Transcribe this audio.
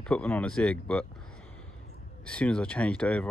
Put one on a zig, but as soon as I changed it over,